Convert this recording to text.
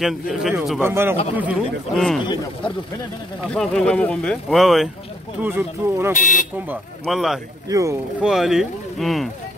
Ken tuba. Bambana ko toujours. Afan xenga moxo be. Ouais, ouais. Toujours, tout, on a ko combat. Wallahi. Yo, fo ani.